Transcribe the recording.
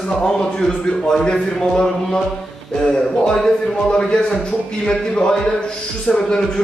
Anlatıyoruz. Bir aile firmaları bunlar. Bu aile firmaları gerçekten çok kıymetli bir aile. Şu sebepten ötürü.